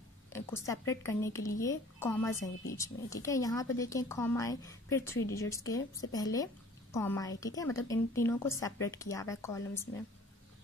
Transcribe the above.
को सेपरेट करने के लिए कॉमाज हैं बीच में, ठीक है। यहाँ पे देखें कॉमा है, फिर 3 डिजिट्स के से पहले कॉमा है, ठीक है, मतलब इन तीनों को सेपरेट किया हुआ है कॉलम्स में।